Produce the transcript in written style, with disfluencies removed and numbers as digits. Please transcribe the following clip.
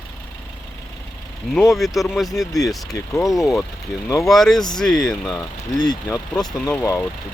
Нові тормозні диски, колодки, нова резина літня, от просто нова. От.